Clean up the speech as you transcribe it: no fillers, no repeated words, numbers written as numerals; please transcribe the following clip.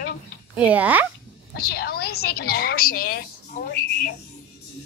Yeah? But she always ignores it.